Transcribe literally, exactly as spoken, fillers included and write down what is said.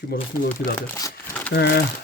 Можна сміло кидати. Е,